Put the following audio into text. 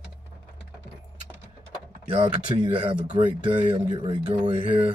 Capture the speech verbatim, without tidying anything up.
Y'all continue to have a great day. I'm getting ready to go in here.